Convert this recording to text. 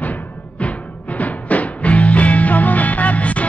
Come and have some.